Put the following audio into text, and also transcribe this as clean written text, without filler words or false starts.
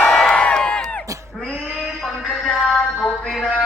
Me Pankaja Gopinath.